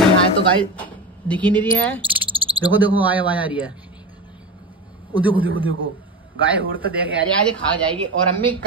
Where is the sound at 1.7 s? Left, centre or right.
Centre.